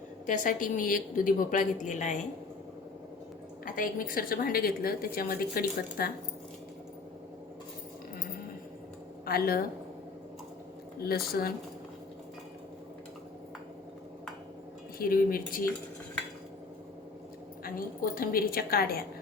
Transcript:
त्यासाठी मी एक दुधी भोपळा घेतलेला आहे. आता एक मिक्सरचं भांडं घेतलं, त्याच्यामध्ये कढीपत्ता, आलं, लसूण, हिरवी मिरची आणि कोथिंबिरीच्या काड्या.